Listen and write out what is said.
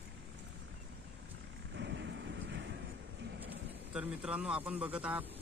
तर मित्रांनो, आपण बघत आहात.